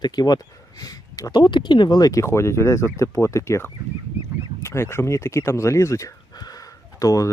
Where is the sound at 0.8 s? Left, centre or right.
Left.